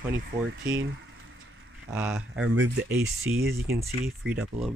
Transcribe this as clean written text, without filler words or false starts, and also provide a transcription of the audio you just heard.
2014. I removed the AC, as you can see, freed up a little